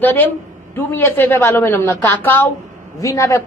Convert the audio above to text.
Tande m? Do me a favor, pa lonmen non m nan kaka w, vin avèk.